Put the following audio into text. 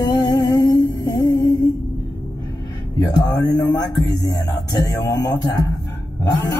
You already know my crazy, and I'll tell you one more time. I'm